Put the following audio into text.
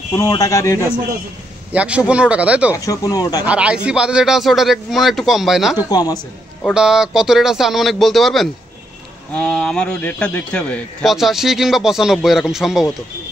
15 টাকা রেট আছে। 115 টাকা, তাই তো? 115 টাকা। আর আইসি বাদে যেটা আছে ওটা রেট মনে হয় একটু কম ভাই, না? একটু কম আছে। ওটা কত রেট আছে আনুমানিক বলতে পারবেন? আমার ওই রেটটা দেখতে হবে। 85 কিংবা 95 এরকম সম্ভবত।